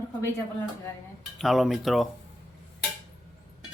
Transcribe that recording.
બે જા પલટી કરીને. હાલો મિત્રો.